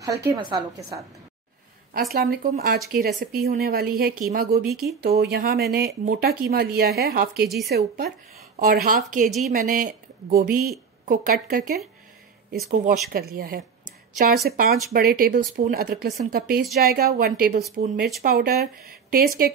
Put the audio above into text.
हल्के मसालों के साथ। अस्सलाम वालेकुम। आज की रेसिपी होने वाली है कीमा गोभी की। तो यहाँ मैंने मोटा कीमा लिया है हाफ केजी से ऊपर, और हाफ केजी मैंने गोभी को कट करके इसको वॉश कर लिया है। 4 से 5 बड़े टेबलस्पून अदरक लहसुन का पेस्ट जाएगा, 1 टेबलस्पून मिर्च पाउडर, टेस्ट के।